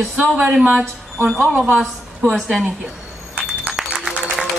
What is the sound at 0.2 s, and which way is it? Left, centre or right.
Speech, right.